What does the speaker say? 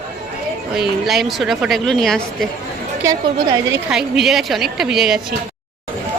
ওই lime soda ফোডাগুলো নিয়ে আসতে। কি আর করবো, দাঁড়িয়ে দাঁড়িয়ে খাই। ভিজে গেছি, অনেকটা ভিজে গেছি।